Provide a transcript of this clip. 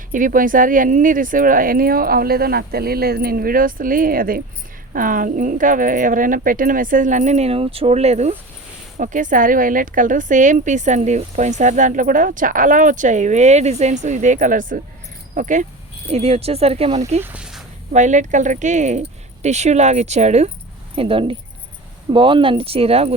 ఇవి పోయినసారి అన్నీ రిసీవ్ అయినాయో అవ్వలేదో నాకు తెలియలేదు. నేను వీడియోస్ని అది ఇంకా ఎవరైనా పెట్టిన మెసేజ్లన్నీ నేను చూడలేదు. Okay, sari violet colour, same piece అండి. పోయినసారి దాంట్లో కూడా చాలా వచ్చాయి, ఇవే డిజైన్స్, ఇదే కలర్స్. ఓకే, ఇది వచ్చేసరికి మనకి వైలెట్ కలర్కి టిష్యూ లాగా ఇచ్చాడు. ఇదండి, బాగుందండి చీర.